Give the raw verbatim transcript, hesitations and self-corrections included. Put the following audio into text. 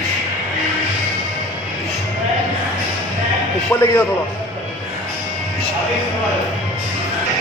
ऊपर लेके जाओ थोड़ा।